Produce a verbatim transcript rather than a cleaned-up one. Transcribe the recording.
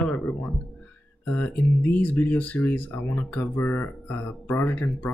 Hello everyone. Uh, in these video series, I want to cover uh, product and